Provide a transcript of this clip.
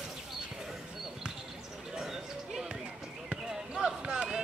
Moc nádherný.